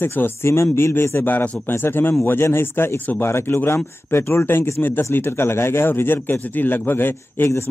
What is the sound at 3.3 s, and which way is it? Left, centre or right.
Speech, left.